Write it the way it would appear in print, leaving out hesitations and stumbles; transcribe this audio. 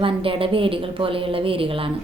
വൻഡയുടെ വേരുകൾ പോലെയുള്ള വേരുകളാണ്.